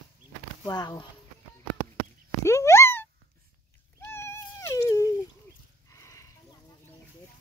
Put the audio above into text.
Wow. See?